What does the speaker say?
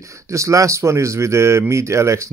This last one is with the Meade LX.